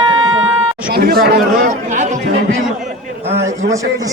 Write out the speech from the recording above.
ಯುವಶಕ್ತಿ.